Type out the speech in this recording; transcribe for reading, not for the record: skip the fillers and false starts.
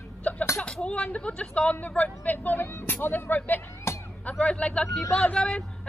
Chop, chop, chop. Wonderful. Just on the rope bit for me. On this rope bit. That's where his legs are. Keep on going.